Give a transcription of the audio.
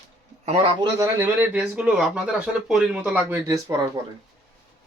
আমার আপুরা যারা নেবেন এই ড্রেসগুলো, আপনাদের আসলে পরীর মতো লাগবে এই ড্রেস পরার পরে।